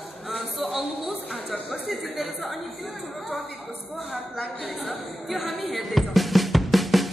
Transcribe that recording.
सो आउनुहोस्, आज कसले जित्दो रहेछ अनि त्यो ठुलो ट्रफी कसको हात लाग्दो रहेछ त्यो हामी हेर्दैछौँ।